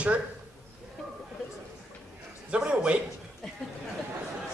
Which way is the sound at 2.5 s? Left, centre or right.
Centre.